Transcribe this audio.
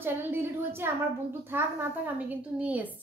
Channel delete হয়েছে, আমার বন্ধু থাক না থাক আমি কিন্তু নিয়ে এসেছি।